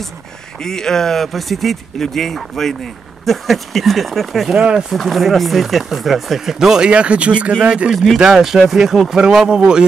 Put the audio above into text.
И посетить людей войны. Здравствуйте, дорогие. Здравствуйте, здравствуйте. Но я хочу сказать, Евгений Кузьмич. Да, что я приехал к Варламову.